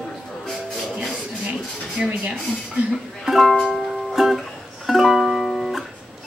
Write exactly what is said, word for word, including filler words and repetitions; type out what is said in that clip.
Yes, okay, here we go.